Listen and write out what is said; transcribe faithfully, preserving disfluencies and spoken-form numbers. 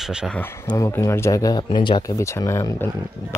সাহা। অমুকিমার জায়গায় আপনি যাকে বিছানায় আনবেন।